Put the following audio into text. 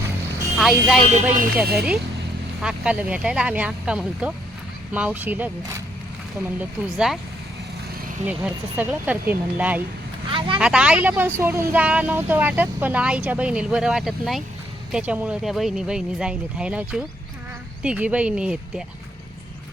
आई जायले बहिणीच्या घरी अक्काला भेटायला. आम्ही अक्का म्हणतो मावशीला. तर म्हणलं तू जाय, मी घरचं सगळं करते म्हणलं आई. आता आईला पण सोडून जावं नव्हतं वाटत, पण आईच्या बहिणीला बरं वाटत नाही, त्याच्यामुळं त्या बहिणी बहिणी जायलेत. आहे ना चिऊ? तिघी बहिणी आहेत त्या.